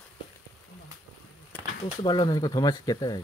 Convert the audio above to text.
소스 발라놓으니까 더 맛있겠다.